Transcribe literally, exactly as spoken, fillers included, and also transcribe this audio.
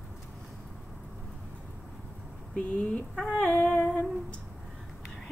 The end.